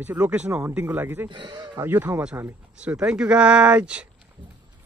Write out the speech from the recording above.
Location हन्टिङको लागि चाहिँ यो ठाउँमा छ हामी। So thank you guys.